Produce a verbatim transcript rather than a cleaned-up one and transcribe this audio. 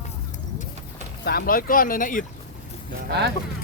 สามร้อยก้อนเลยนะอิด ฮะ